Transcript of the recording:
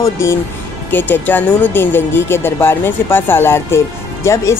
के चचा नूरुद्दीन जंगी के दरबार में सिपा सालार थे। जब इस